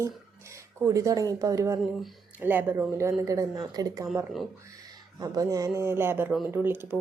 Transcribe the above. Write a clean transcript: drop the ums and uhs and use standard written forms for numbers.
കൂടി തുടങ്ങിയപ്പോൾ അവർ പറഞ്ഞു ലേബർ റൂമിൽ വന്ന് കിടക്കാൻ പറഞ്ഞു. അപ്പോൾ ഞാൻ ലേബർ റൂമിൻ്റെ ഉള്ളിലേക്ക്.